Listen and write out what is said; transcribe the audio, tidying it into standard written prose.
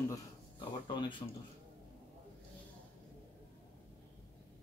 সুন্দর, কাভারটা অনেক সুন্দর।